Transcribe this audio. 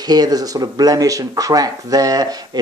Here there's a sort of blemish and crack there.